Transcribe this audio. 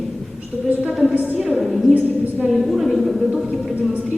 Что по результатам тестирования низкий профессиональный уровень подготовки продемонстрирован.